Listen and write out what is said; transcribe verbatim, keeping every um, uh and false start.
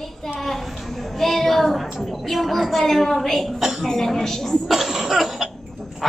Pero yung po pala, mabait po talaga siya.